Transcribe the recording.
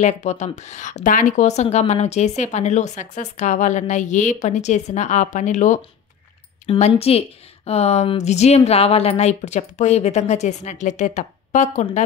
లేకపోతాం. దానికోసంగా మనం చేసే పనిలో సక్సెస్ కావాలన్నా, ఏ పని చేసినా ఆ పనిలో మంచి విజయం రావాలన్నా ఇప్పుడు చెప్పబోయే విధంగా చేసినట్లయితే తప్పకుండా.